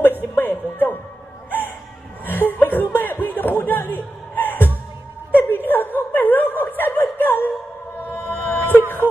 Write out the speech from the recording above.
ไม่ใช่แม่ของเจ้า ไม่คือแม่พี่จะพูดได้นี่ แต่พี่เธอก็เป็นลูกของฉันเหมือนกัน ฉันขอ